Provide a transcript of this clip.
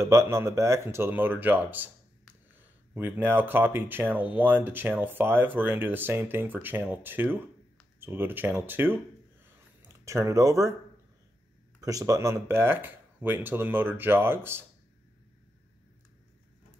The button on the back until the motor jogs. We've now copied channel 1 to channel 5. We're going to do the same thing for channel 2. So we'll go to channel 2, turn it over, push the button on the back, wait until the motor jogs.